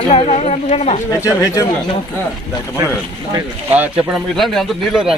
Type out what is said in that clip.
చెప్పండి, ఇట్లాంటి అందరూ నీళ్ళు.